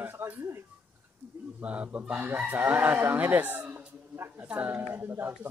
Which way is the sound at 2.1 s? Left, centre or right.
Right.